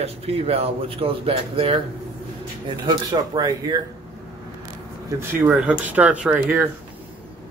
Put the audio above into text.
SP valve, which goes back there and hooks up right here. You can see where it hooks starts right here.